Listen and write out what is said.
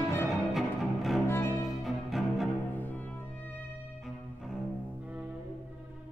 (no speech)